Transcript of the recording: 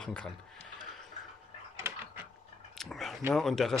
kann. Na, und der Rest